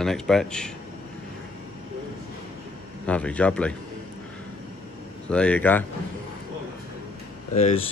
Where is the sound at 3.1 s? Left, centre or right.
Centre.